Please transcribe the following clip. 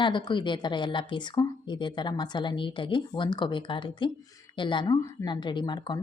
ಅದಕ್ಕೂ ಇದೇ ಥರ ಎಲ್ಲ ಪೀಸ್ಗೂ ಇದೇ ಥರ ಮಸಾಲೆ ನೀಟಾಗಿ ಹೊಂದ್ಕೋಬೇಕು. ಆ ರೀತಿ ಎಲ್ಲನೂ ನಾನು ರೆಡಿ ಮಾಡಿಕೊಂಡು.